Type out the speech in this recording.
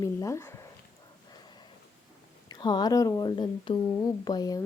ಇಲ್ಲ. Horror world ಅಂತೂ.